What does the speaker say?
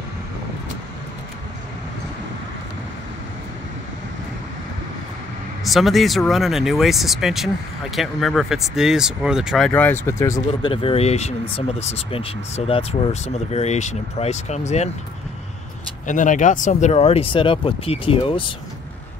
Some of these are running a Neway suspension. I can't remember if it's these or the Tri-Drives, but there's a little bit of variation in some of the suspensions. So that's where some of the variation in price comes in. And then I got some that are already set up with PTOs.